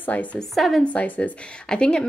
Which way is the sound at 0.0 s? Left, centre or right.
Left.